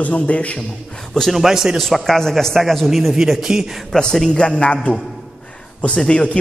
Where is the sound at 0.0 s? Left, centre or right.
Left.